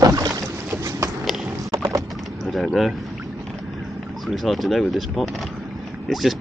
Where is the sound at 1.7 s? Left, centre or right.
Right.